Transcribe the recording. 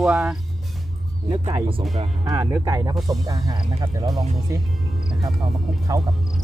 เนื้อไก่ ผสมกับอาหาร เนื้อไก่นะผสมกับอาหารนะครับ เดี๋ยวเราลองดูซินะครับเอามาคลุกเคล้ากับ